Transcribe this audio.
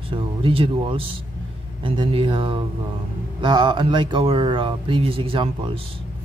So rigid walls, and then we have unlike our previous examples,